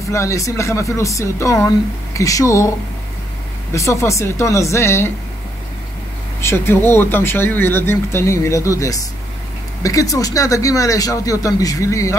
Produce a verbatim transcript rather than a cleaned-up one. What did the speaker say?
אני אשים לכם אפילו סרטון, קישור, בסוף הסרטון הזה, שתראו אותם שהיו ילדים קטנים, ילדודס. בקיצור, שני הדגים האלה השארתי אותם בשבילי.